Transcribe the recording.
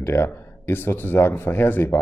Der ist sozusagen vorhersehbar.